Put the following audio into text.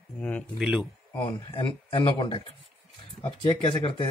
Blue on NO contact. अब check कैसे करते हैं?